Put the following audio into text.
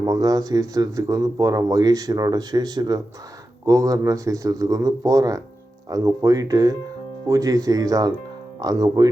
மகா சேத்திரத்துக்கு வந்து போகிறேன். மகேஷனோட சேஷிர கோகர்ண சேத்திரத்துக்கு வந்து போகிறேன். அங்கே போயிட்டு பூஜை செய்தால், அங்கே போயிட்டு.